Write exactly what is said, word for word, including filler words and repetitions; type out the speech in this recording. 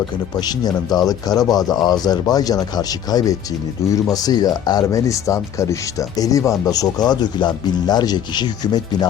Bakanı Paşinyan'ın Dağlık Karabağ'da Azerbaycan'a karşı kaybettiğini duyurmasıyla Ermenistan karıştı. Erivan'da sokağa dökülen binlerce kişi hükümet binası